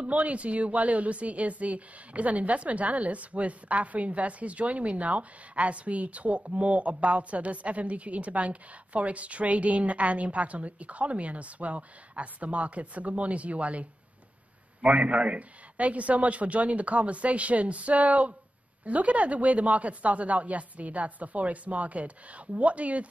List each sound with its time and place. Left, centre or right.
0.0 s a woman's voice: right
14.9 s a woman's voice: right